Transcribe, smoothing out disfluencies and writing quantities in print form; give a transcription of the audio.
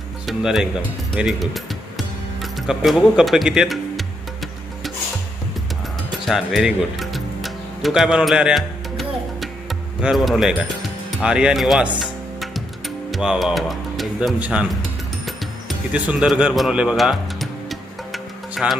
सुंदर एकदम, very good. कप्पे बघू, कप्पे किती आहेत? हा, छान, व्हेरी गुड. तू काय बनवलंय आर्या? घर बनवलंय का? आर्या निवास. वा वा वा, एकदम छान. किती सुंदर घर बनवले बघा, छान.